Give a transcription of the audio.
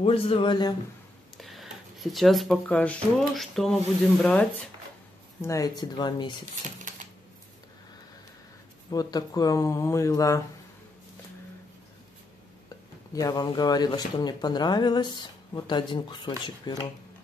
Пользовали. Сейчас покажу, что мы будем брать на эти 2 месяца. Вот такое мыло. Я вам говорила, что мне понравилось. Вот один кусочек беру.